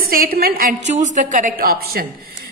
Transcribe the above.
Statement and choose the correct option.